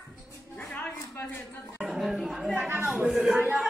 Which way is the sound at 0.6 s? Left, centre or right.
Left.